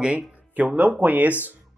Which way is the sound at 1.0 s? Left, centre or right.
Right.